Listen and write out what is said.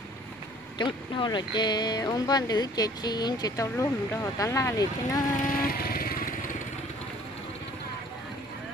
Chúng thôi là chè ôm ban tử chè chi chè tao luôn rồi ta la liền thế nó.